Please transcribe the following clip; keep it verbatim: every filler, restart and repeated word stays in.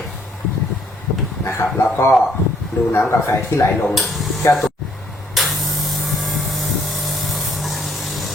นะครับ แล้วก็ดูน้ำกาแฟที่ไหลลงแก้วตวง